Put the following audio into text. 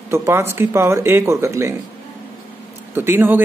तो 5 की पावर 1 और कर लेंगे तो 3 हो गए।